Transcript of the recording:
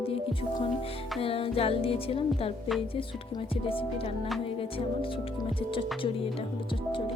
দিয়ে কিছুক্ষণ জাল দিয়েছিলাম। তারপরে এই যে শুটকি মাছের রেসিপি রান্না হয়ে গেছে আমার শুটকি মাছের চচ্চড়ি। এটা হলো চচ্চড়ি।